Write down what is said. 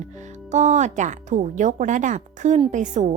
ก็จะถูกยกระดับขึ้นไปสู่